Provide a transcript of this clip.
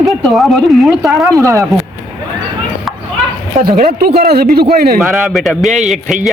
તો આ બધું મૂળ તારામાં થાય આખું. આ ઝઘડા તું કરે છે, બીજું કોઈ નહીં. મારા બેટા બે એક થઈ ગયા.